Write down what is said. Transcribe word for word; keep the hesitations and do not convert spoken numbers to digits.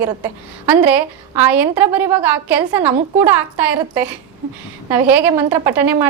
ಇರುತ್ತೆ. ಅಂದರೆ ಆ ಯಂತ್ರ ಬರೆಯುವಾಗ ಆ ಕೆಲಸ ನಮ್ಗೆ ಕೂಡ ಆಗ್ತಾ ಇರುತ್ತೆ. ನಾವು ಹೇಗೆ ಮಂತ್ರ ಪಠಣೆ.